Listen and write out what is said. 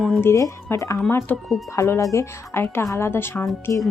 মন্দিরে, বাট আমার তো খুব ভালো লাগে আর একটা আলাদা শান্তি।